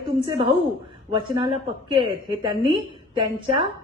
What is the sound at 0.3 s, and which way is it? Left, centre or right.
A woman's voice, centre.